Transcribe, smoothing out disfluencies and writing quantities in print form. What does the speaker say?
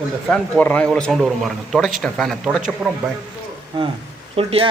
இந்த ஃபேன் போடுறேன், எவ்வளோ சவுண்டு வரும் பாருங்கள். தொடச்சிட்டேன் ஃபேனை, தொடச்சப்புறம் சொல்லிட்டியா?